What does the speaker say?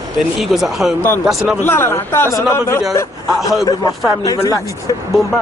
Then Eagles at home. That's another video. That's another video at home with my family, relaxed. Boom.